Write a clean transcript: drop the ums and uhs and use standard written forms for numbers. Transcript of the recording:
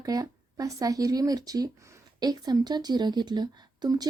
5-6 हिरवी मिरची, 1 चमचा जिरं घेतलं. तुमची.